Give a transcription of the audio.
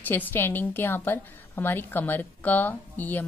Chest ending के यहाँ पर हमारी कमर का, ये।